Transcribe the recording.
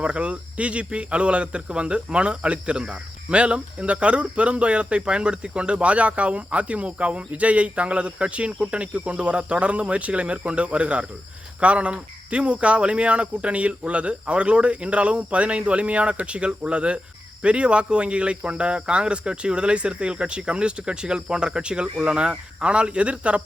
அவர்கள் டிஜிபி அலுவலகத்திற்கு வந்து மனு அளித்திருந்தார். மேலும் இந்த கரூர் பெருந்துயரத்தை பயன்படுத்தி கொண்டு பாஜகவும் அதிமுகவும் விஜயை தங்களது கட்சியின் கூட்டணிக்கு கொண்டு வர தொடர்ந்து முயற்சிகளை மேற்கொண்டு வருகிறார்கள். காரணம், திமுக வலிமையான கூட்டணியில் உள்ளது. அவர்களோடு இன்றளவும் 15 வலிமையான கட்சிகள் உள்ளது. பெரிய வாக்கு வங்கிகளை கொண்ட காங்கிரஸ் கட்சி, விடுதலை சிறுத்தைகள் கட்சி, கம்யூனிஸ்ட் கட்சிகள் போன்ற கட்சிகள் உள்ளன. ஆனால் எதிர்த்தரப்பு